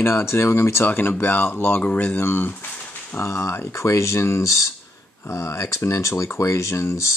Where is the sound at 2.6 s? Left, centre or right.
Left.